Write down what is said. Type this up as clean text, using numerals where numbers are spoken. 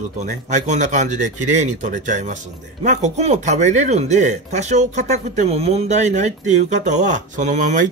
るとね、はい、こんな感じで綺麗に取れちゃいますんで。まあ、ここも食べれるんで、多少硬くても問題ないっていう方は、そのままいっ